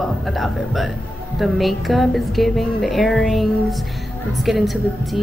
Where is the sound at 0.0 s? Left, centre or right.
Centre.